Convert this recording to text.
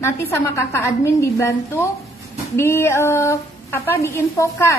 Nanti sama kakak admin dibantu diinfokan.